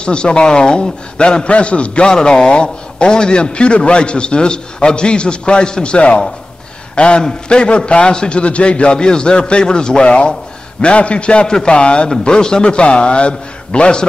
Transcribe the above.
Of our own that impresses God at all, only the imputed righteousness of Jesus Christ himself. And favorite passage of the JW is their favorite as well. Matthew chapter 5 and verse number 5, blessed